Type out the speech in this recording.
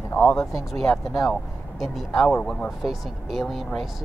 And all the things we have to know in the hour when we're facing alien races.